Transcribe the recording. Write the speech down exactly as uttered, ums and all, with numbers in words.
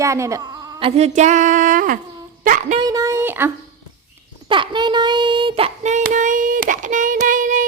จ้าเนี่ยเด้ออ่ะถือจ้า ตะน้อยน้อยๆเอา ตะน้อยน้อยๆตะน้อยน้อยๆตะน้อยน้อย.